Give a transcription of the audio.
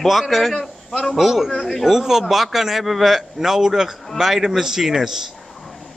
Bakken. Hoeveel bakken hebben we nodig bij de machines?